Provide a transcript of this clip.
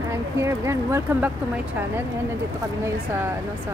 I'm here again. Welcome back to my channel. Ayan, nandito kami ngayon sa ano sa